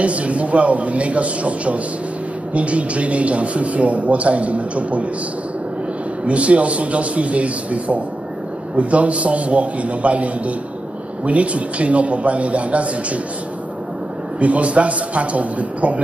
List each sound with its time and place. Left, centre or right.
0.0 s a man's voice: right
6.2 s a man's voice: right
14.4 s a man's voice: right